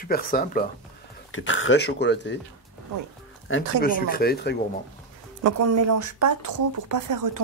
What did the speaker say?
Super simple, qui est très chocolaté. Oui. Un petit peu sucré, très gourmand. Donc on ne mélange pas trop pour pas faire retomber.